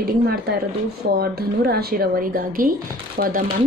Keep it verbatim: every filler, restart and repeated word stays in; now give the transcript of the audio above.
Reading ಮಾಡ್ತಾ ಇರೋದು for ಧನುರಾಶಿರವರಿಗಾಗಿ for the month.